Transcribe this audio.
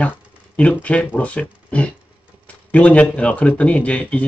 이렇게 물었어요. 이건 이제 그랬더니 이제.